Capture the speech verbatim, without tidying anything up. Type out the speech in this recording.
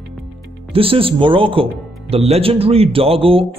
This is Morocco, the legendary Dogo.